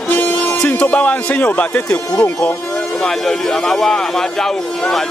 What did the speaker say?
Tí n tó bá wá ń ṣèyàn ò bá tètè kúrò nǹkan. Ó máa lọ lé, a máa wá, a máa dá òkun, ó máa.